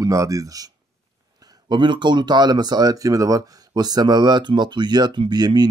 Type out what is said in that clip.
Bu nadirdir. Ve min kavlu Teala mesela ayet-i kerimede var. Ve semavatu matviyyatun bi.